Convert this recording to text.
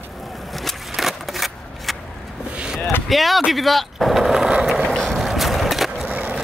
Yeah, I'll give you that.